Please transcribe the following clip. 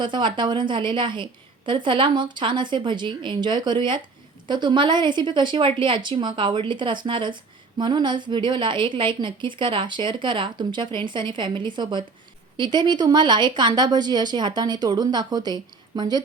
वातावरण झालेलं आहे. तर चला मग छान असे भजी एन्जॉय करूयात. तर तुम्हाला रेसिपी कशी वाटली आजची मग आवडली तर असणारच, म्हणूनच व्हिडिओला एक लाईक नक्कीच करा, शेअर करा तुमच्या फ्रेंड्स आणि फॅमिलीसोबत. इथे मी तुम्हाला एक कांदा भजी अशी हाताने तोडून दाखवते, म्हणजे.